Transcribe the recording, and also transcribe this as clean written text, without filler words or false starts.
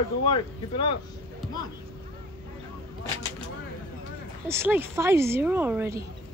Good work. Keep it up. Come on. It's like 5-0 already.